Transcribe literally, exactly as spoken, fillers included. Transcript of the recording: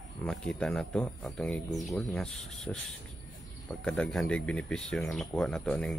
Makita na to atong i-Google nga sus, pagkadaghan dig benepisyo nga makuha nato aning.